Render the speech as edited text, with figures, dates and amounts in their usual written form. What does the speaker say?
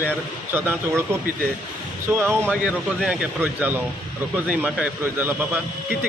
सदांच वळखोवपी ते. सो हांव मागीर रोकोजयांक एप्रोच जालो, रोकोजय म्हाका एप्रोच जालो, बाबा कितें.